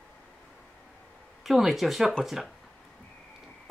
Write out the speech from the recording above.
今日の一押しはこちら。